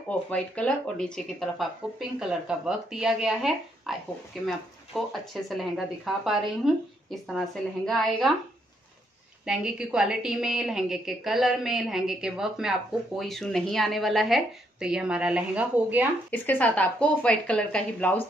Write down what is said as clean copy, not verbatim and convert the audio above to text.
Off white colour और नीचे की तरफ आपको पिंक कलर का वर्क दिया गया है। I hope कि मैं आपको अच्छे से लहंगा दिखा पा रही हूँ। इस तरह से लहंगा आएगा। लहंगे की क्वालिटी में, लहंगे के कलर में, लहंगे के वर्क में आपको कोई इशू नहीं आने वाला है। तो ये हमारा लहंगा हो गया। इसके साथ आपको off white colour का ही ब्लाउज।